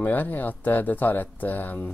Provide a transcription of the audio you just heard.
Gjøre, er at det tar et